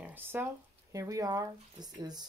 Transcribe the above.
So here we are. This is